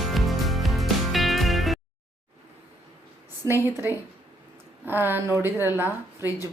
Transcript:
ಸ್ನೇಹಿತರೆ, ನೋಡಿದ್ರಲ್ಲ ಫ್ರಿಜ್.